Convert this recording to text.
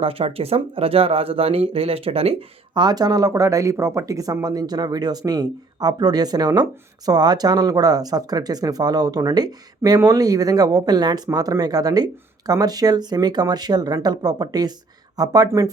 Start చేసాం, రజా రాజధాని real estate అని. ఆ ఛానల్లో కూడా డైలీ ప్రాపర్టీకి సంబంధించిన వీడియోస్ని అప్లోడ్ చేస్తూనే ఉన్నాం. సో ఆ ఛానల్ని కూడా సబ్స్క్రైబ్ చేసుకుని ఫాలో అవుతుండండి. మేము ఓన్లీ ఈ విధంగా ఓపెన్ ల్యాండ్స్ మాత్రమే కాదండి, commercial, semi commercial, rental properties, apartment.